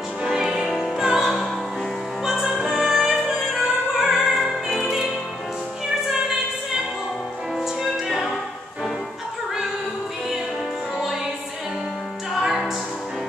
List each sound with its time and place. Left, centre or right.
0.2 s music: centre
7.5 s music: centre
12.4 s music: centre